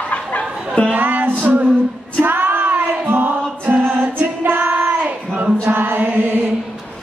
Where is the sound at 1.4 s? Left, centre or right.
Right.